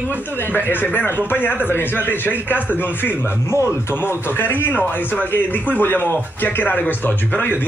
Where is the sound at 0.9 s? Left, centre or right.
Left.